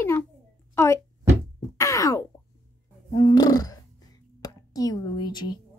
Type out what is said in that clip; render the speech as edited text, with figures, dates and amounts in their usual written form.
Now. Alright. Ow! You, Luigi.